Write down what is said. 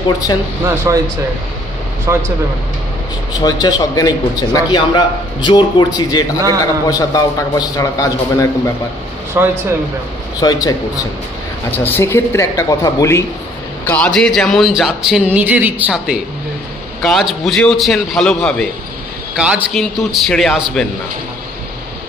করছেন? না, স্বইচ্ছায়, স্বইচ্ছায় পেমেন্ট। স্বইচ্ছায় সজ্ঞানেই করছেন, নাকি আমরা জোর করছি যে আগে টাকা পয়সা দাও, টাকা পয়সা ছাড়া কাজ হবে না, এরকম ব্যাপার? স্বইচ্ছায় আমি পেমেন্ট। স্বইচ্ছায় করছেন। আচ্ছা, সেক্ষেত্রে একটা কথা বলি, কাজে যেমন যাচ্ছেন নিজের ইচ্ছাতে, কাজ বুঝেওছেন ভালোভাবে, কাজ কিন্তু ছেড়ে আসবেন না।